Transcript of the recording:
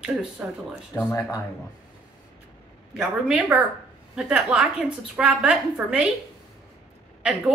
It is so delicious. Dunlap, Iowa. Y'all remember, hit that like and subscribe button for me and go.